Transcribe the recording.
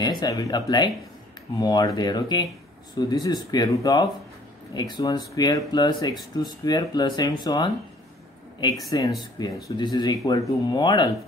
I will apply mod there. Okay, so this is square root of x1 square plus x2 square plus and so on xn square. So this is equal to mod alpha.